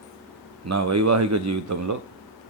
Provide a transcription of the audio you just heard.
నా వైవాహిక జీవితంలో.